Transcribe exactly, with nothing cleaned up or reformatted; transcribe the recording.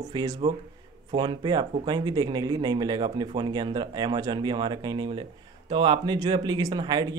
Facebook, phone पे आपको कहीं भी देखने के लिए नहीं मिलेगा अपने फ़ोन के अंदर। अमेजोन भी हमारा कहीं नहीं मिलेगा। तो आपने जो एप्लीकेशन हाइड की।